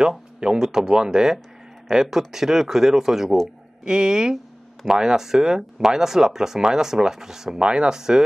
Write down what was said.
0부터 무한대 ft를 그대로 써주고 e 마이너스 마이너스 라플라스 마이너스 라플라스 마이너스.